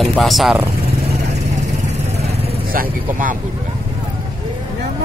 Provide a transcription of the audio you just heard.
Pasar. Saiki kok mambu.